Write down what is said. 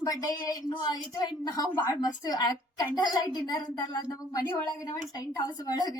Birthday ಇನ್ನೂ ಆಯ್ತು. And ನಾವು ಭಾಳ ಮಸ್ತ್ candle light dinner ಅಂತಾರಲ್ಲ, ಅದ್ ನಮಗ್ ಮನಿ ಒಳಗ, ಒಂದ್ ಟೆಂಟ್ ಹೌಸ್ ಒಳಗ.